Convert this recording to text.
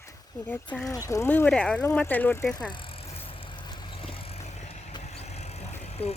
นี่เด้อจ้าถุงมือบ่ได้เอาลงมาแต่รถเด้อค่ะ ดู